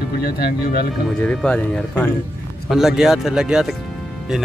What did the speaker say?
शुक्रिया, thank you, welcome. मुझे भी पा दें यार पानी। ਹੁਣ ਲੱਗੇ ਹੱਥ, ਲੱਗੇ ਹੱਥ।